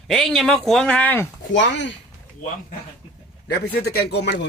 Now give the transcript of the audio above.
เอ็งอย่ามาขวางทาง ขวง หวง เดี๋ยวไปซื้อตะแกรงกลมมันผม